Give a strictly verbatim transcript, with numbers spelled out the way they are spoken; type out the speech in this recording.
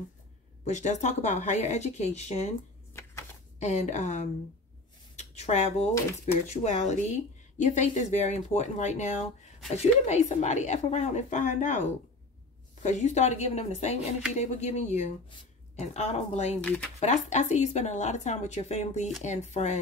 which does talk about higher education and um, travel and spirituality. Your faith is very important right now, but you done made somebody F around and find out, because you started giving them the same energy they were giving you. And I don't blame you. But I, I see you spending a lot of time with your family and friends.